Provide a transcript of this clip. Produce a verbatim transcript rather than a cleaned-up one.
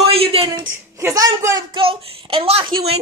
No, you didn't, because I'm going to go and lock you in.